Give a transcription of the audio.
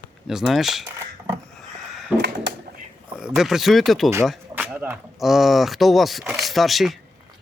Не знаєш? Ви працюєте тут, так? Да. А хто у вас старший?